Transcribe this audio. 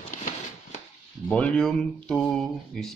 Volume 2 is